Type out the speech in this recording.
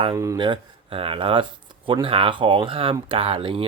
งนะแล้วก็ค้นหาของห้ามการอะไรเงี้ย